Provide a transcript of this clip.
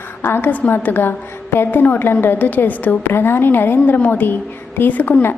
అకస్మాత్తుగా పెద్ద నోట్లను రద్దు చేస్తూ ప్రధాని నరేంద్ర మోదీ తీసుకున్న.